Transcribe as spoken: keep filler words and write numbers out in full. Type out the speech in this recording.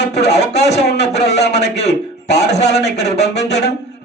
ఇప్పుడు అవకాశం ఉన్నప్పుడల్లా మనకి పాఠశాలను ఇక్కడికి పంపించడం.